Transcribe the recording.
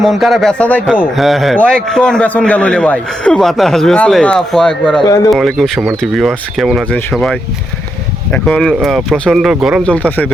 মন কারা বেচা যায় তো। হ্যাঁ। কয়েক টন বেচন গেল রে ভাই। বাতাস বেচলে। আল্লাহ আকবার, আল্লাহ। আসসালামু আলাইকুম সম্মানিত ভিউয়ার্স, কেমন আছেন সবাই? এখন প্রচণ্ড গরম চলতেছে।